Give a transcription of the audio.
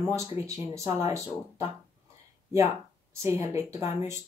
Moskvitšin salaisuutta ja siihen liittyvää mysteeriä.